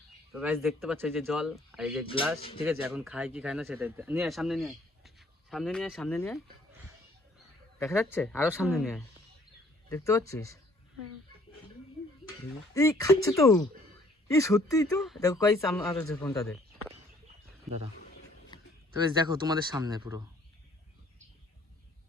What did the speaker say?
তো গাইস দেখতে পাচ্ছ এই যে জল আর এই যে গ্লাস, ঠিক আছে? এখন খায় কি খায় না সেটা নিয়ে আয়, সামনে নিয়ে আয়, সামনে নিয়ে আয়, সামনে নিয়ে আয়। দেখা যাচ্ছে? আরো সামনে নিয়ে আয়। দেখতে পাচ্ছিস? এই খাচ্ছে তো, এই সত্যিই তো। দেখো গাইস, আমার কাছে ফোনটা দে, দাঁড়া। তো guys দেখো তোমাদের সামনে পুরো।